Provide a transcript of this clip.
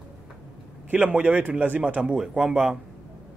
Kila mmoja wetu ni lazima atambue kwamba